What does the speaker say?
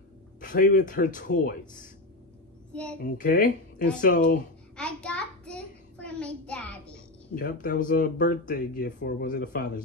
Play with her toys. Yes. Okay? And so I got this for my daddy. Yep, that was a birthday gift, or was it a Father's